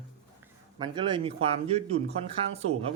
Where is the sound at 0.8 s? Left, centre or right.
Centre.